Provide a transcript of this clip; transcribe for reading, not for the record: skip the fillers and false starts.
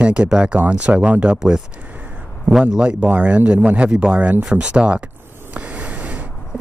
Can't get back on, so I wound up with one light bar end and one heavy bar end from stock.